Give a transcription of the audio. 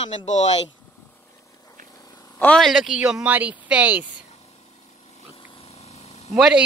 Coming, boy. Oh, look at your muddy face. What are